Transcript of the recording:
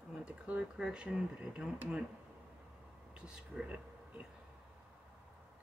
I want the color correction, but I don't want to screw it up. Yeah.